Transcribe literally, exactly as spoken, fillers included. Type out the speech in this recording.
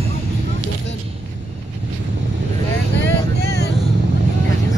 There it goes again.